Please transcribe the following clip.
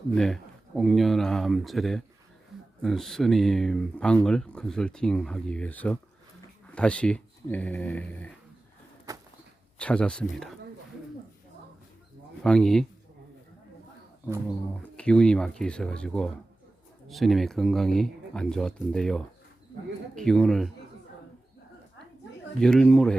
네, 옥련암 절에 스님 방을 컨설팅하기 위해서 다시 찾았습니다. 방이 기운이 막혀 있어 가지고 스님의 건강이 안 좋았던데요. 기운을 열무로.